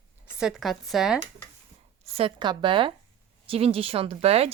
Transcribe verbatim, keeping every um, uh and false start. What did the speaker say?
Setka C, setka B, dziewięćdziesiąt B.